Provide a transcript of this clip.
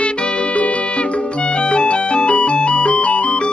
(no speech)